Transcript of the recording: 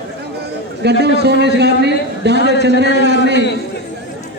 గడ్డం సోమేష్ గారిని, దాదే చంద్రయ్య గారిని.